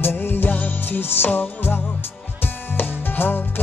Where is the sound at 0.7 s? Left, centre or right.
Left.